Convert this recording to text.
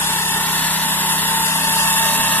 (no speech)